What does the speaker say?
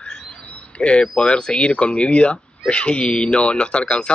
Poder seguir con mi vida y no estar cansado.